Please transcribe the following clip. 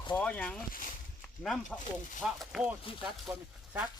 ขอหยังนำพระองค์พระโพธิสัตว์ก็มีศักดิ์